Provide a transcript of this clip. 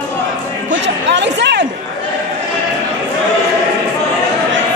Put your Alexander.